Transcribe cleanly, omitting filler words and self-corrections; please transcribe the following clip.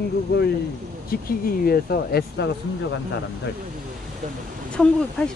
대한민국을 지키기 위해서 애쓰다가 숨져간 사람들. 1980.